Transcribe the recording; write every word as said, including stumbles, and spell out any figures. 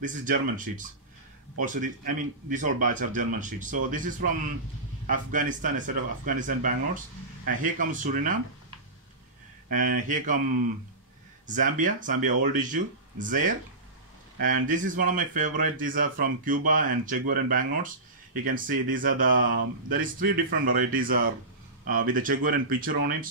This is German sheets. Also, this, I mean, these all batch are German sheets. So this is from Afghanistan, a set of Afghanistan banknotes. And here comes Suriname. And here come Zambia, Zambia old issue, Zaire. And this is one of my favorite. These are from Cuba and Che Guevara banknotes. You can see these are the, there is three different varieties are uh, with the Che Guevara picture on it.